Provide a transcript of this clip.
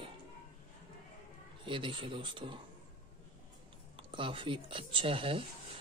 ये देखिए दोस्तों, काफ़ी अच्छा है।